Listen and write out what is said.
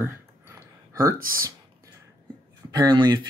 Hertz. Apparently, if